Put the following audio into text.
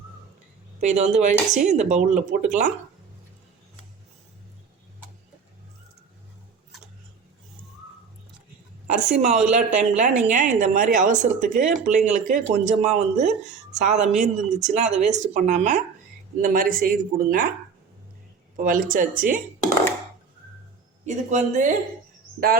இப்போ இதை வந்து வழித்து இந்த பவுலில் போட்டுக்கலாம். அரிசி மாவு இல்லாத டைமில் நீங்கள் இந்த மாதிரி அவசரத்துக்கு பிள்ளைங்களுக்கு கொஞ்சமாக வந்து சாதம் மீந்துருந்துச்சுன்னா அதை வேஸ்ட்டு பண்ணாமல் இந்த மாதிரி செய்து கொடுங்க. இப்போ வலிச்சாச்சு. இதுக்கு வந்து.